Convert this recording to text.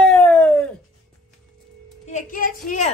ये के छियै?